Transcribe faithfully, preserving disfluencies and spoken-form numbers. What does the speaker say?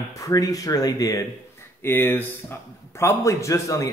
Pretty sure they did, is probably just on the